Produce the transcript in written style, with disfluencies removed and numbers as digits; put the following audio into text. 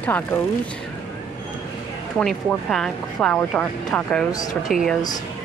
Tacos, 24-pack flour tacos, tortillas.